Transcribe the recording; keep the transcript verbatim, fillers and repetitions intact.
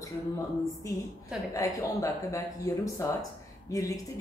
Oturmanız değil. Tabii. Belki on dakika, belki yarım saat birlikte.